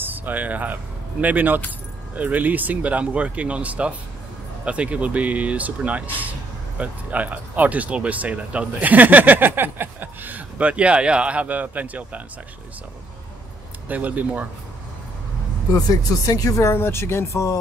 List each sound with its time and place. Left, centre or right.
0.0 s speech: right
13.8 s speech: centre
15.7 s speech: left